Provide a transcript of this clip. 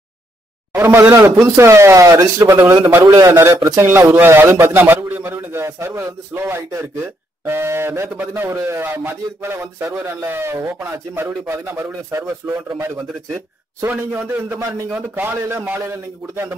அப்புறம் பார்த்தீங்கன்னா அந்த புதுசா ரெஜிஸ்டர் பண்றவங்களுக்கு இந்த மறுபடியும் நிறைய பிரச்சனைகள்லாம் உருவாகுது. அதுவும் பார்த்தீங்கன்னா மறுபடியும் மறுபடியும் இந்த சர்வர் வந்து ஸ்லோவாகிட்டே இருக்கு. நேற்று பார்த்தீங்கன்னா ஒரு மதியத்துக்கு மேல வந்து சர்வர் நல்லா ஓப்பன் ஆச்சு. மறுபடியும் பார்த்தீங்கன்னா மறுபடியும் சர்வர் ஸ்லோன்ற மாதிரி வந்துருச்சு. ஸோ நீங்க வந்து இந்த மாதிரி நீங்க வந்து காலையில மாலையில நீங்க கொடுத்து அந்த